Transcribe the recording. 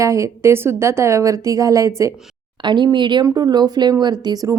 आहेत ते सुद्धा तव्यावरती घालायचे आणि medium to low फ्लेमवरतीच.